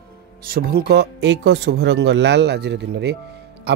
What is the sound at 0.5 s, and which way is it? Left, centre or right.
Speech, right.